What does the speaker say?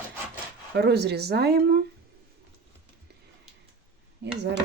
Розрізаємо. І зараз.